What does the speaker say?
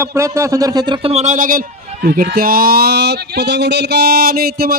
प्रयत्न, सुंदर क्षेत्ररक्षण म्हणावं लागेल. विकेटच्या पतंग उडेल का? आणि इथे.